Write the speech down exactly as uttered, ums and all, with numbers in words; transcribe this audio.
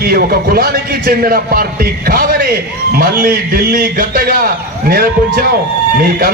ఒక కులానికి చెందిన పార్టీ కాదని మళ్ళీ ఢిల్లీ గడ్డగా నిరూపించాం. మీకు.